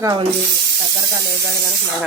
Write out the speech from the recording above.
ఉంది, దగ్గరగా లేదు అని కనుక మనకు.